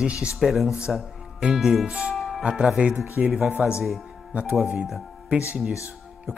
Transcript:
Existe esperança em Deus através do que Ele vai fazer na tua vida. Pense nisso. Eu